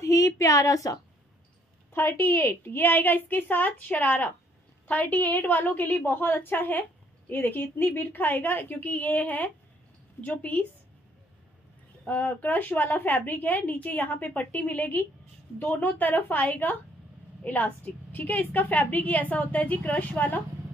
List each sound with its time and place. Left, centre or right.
0.0 s a woman's voice: left
2.0 s a woman's voice: left
12.0 s a woman's voice: centre